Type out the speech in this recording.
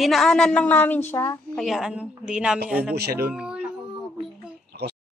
Dinaanan lang namin siya. Kaya ano, di namin alam. Kubo siya doon. Ako.